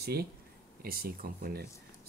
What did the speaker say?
AC component.